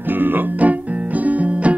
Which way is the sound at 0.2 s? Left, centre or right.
Right.